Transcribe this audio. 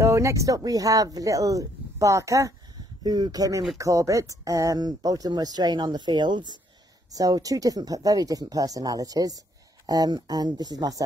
So next up we have little Barker, who came in with Corbett. Both of them were straying on the fields. So two different, very different personalities. And this is Marcella.